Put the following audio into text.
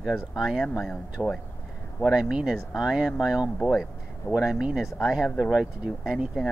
Because I am my own toy. What I mean is I am my own boy. And what I mean is I have the right to do anything.